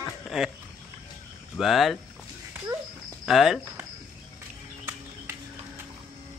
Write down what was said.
Bal? Al?